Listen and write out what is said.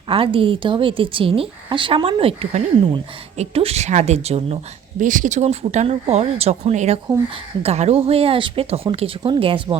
আর দিয়ে দিতে হবে এতে চিনি আর সামান্য একটুখানি নুন, একটু স্বাদের জন্য। বেশ কিছুক্ষণ ফুটানোর পর যখন এরকম গাঢ় হয়ে আসবে তখন কিছুক্ষণ গ্যাস বন্ধ।